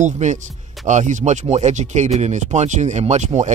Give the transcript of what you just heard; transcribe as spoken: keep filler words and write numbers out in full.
Movements. Uh, he's much more educated in his punching and much more